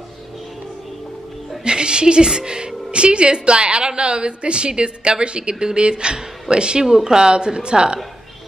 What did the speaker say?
She just like, I don't know if it's because she discovered she could do this, but she will crawl to the top.